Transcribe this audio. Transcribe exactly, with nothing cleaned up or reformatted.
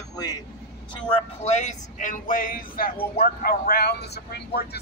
To replace in ways that will work around the Supreme Court.